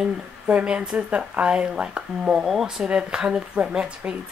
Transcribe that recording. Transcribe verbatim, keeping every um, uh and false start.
Romances that I like more, so they're the kind of romance reads.